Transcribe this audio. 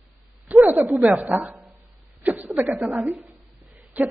Πού να τα πούμε αυτά, ποιος θα τα καταλάβει; Και